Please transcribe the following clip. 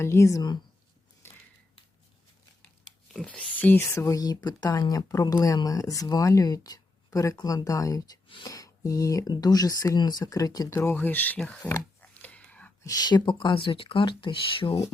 Дуалізм. Всі свої питання, проблеми звалюють, перекладають і дуже сильно закриті дороги і шляхи. Ще показують карти, що